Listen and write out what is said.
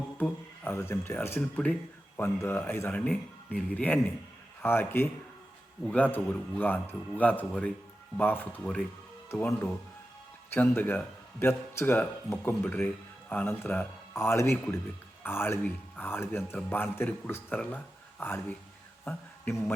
ಉಪ್ಪು, ಅರ್ಧ ಚಮಚ ಅರಿಶಿನ ಪುಡಿ, ಒಂದು 5-6 ಹನಿ ನೀಲಗಿರಿ ಎಣ್ಣೆ ಹಾಕಿ ಉಗಾ ತಗೋರಿ. ಉಗಾ ಅಂತೀವಿ, ಉಗಾ ತಗೋರಿ, ಬಾಫು ತಗೋರಿ. ತೊಗೊಂಡು ಚಂದಗ ಬೆಚ್ಚಗೆ ಮಕ್ಕೊಂಬಿಡ್ರಿ. ಆನಂತರ ಆಳ್ವಿ ಕುಡಿಬೇಕು. ಆಳ್ವಿ ಆಳ್ವಿ ಅಂತಾರೆ, ಬಾಣ್ತೆರಿಗೆ ಕುಡಿಸ್ತಾರಲ್ಲ ಆಳ್ವಿ. ನಿಮ್ಮ.